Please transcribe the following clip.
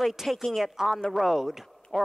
Taking it on the road or